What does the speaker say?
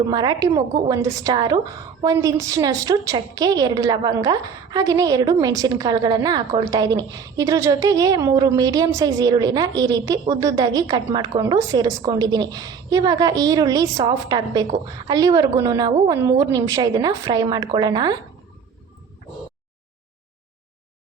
ಮರಾಠಿ ಮೊಗ್ಗು, ಒಂದು ಸ್ಟಾರು, 1 ಇಂಚಿನಷ್ಟು ಚಕ್ಕೆ, 2 ಲವಂಗ, ಹಾಗೆಯೇ 2 ಮೆಣಸಿನಕಾಳುಗಳನ್ನು ಹಾಕ್ಕೊಳ್ತಾ ಇದ್ದೀನಿ. ಇದ್ರ ಜೊತೆಗೆ 3 ಮೀಡಿಯಮ್ ಸೈಜ್ ಈರುಳ್ಳಿನ ಈ ರೀತಿ ಉದ್ದುದ್ದಾಗಿ ಕಟ್ ಮಾಡಿಕೊಂಡು ಸೇರಿಸ್ಕೊಂಡಿದ್ದೀನಿ. ಇವಾಗ ಈರುಳ್ಳಿ ಸಾಫ್ಟ್ ಆಗಬೇಕು, ಅಲ್ಲಿವರೆಗೂ ನಾವು ಒಂದು 3 ನಿಮಿಷ ಇದನ್ನು ಫ್ರೈ ಮಾಡ್ಕೊಳ್ಳೋಣ.